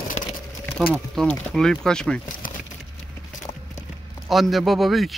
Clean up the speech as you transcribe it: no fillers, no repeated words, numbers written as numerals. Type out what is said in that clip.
Tamam tamam, fırlayıp kaçmayın. Anne, baba ve iki.